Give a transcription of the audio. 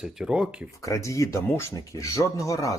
Років крадії-домушники жодного разу.